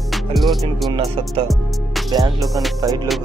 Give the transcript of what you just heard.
అల్లు అర్జున్కి ఉన్న సత్తా డ్యాన్స్లో కానీ ఫైట్లో.